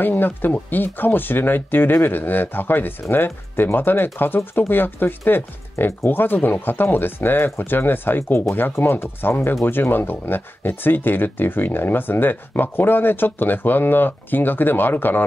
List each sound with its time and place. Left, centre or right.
0.0 s speech: left